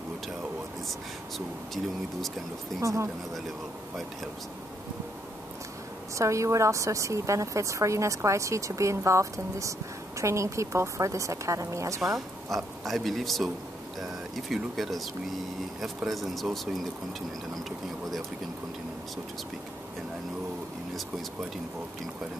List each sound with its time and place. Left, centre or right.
2.8 s a woman's voice: right
6.1 s a woman's voice: right
12.4 s speech: centre
16.1 s speech: centre